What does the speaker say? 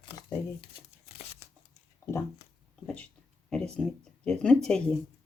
Здається. Да, бачите, різниця. Різниця є.